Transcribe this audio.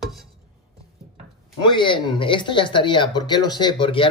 Muy bien, esto ya estaría. ¿Por qué lo sé? Porque ya